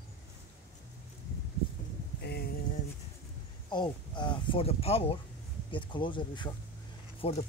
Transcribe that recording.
And oh, for the power, get closer, Richard. For the